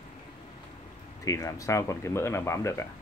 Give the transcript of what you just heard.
Thì làm sao còn cái mỡ nào bám được ạ?